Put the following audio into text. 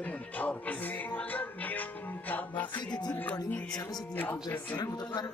باقی دی ریکارڈنگ سروس دی۔